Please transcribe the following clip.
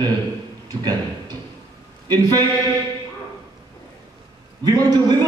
Together. In fact, we will.